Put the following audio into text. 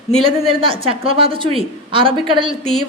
നിലനിന്നിരുന്ന ചക്രവാത ചുഴി അറബിക്കടലിൽ തീവ്ര